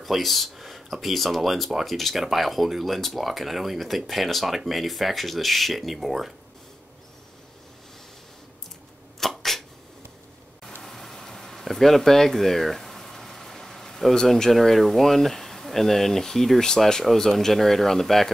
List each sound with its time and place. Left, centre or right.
0.0 s speech: centre
9.2 s a sound: centre
10.8 s speech: centre